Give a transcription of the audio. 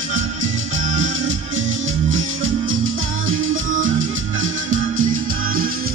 Porque le fueron contando.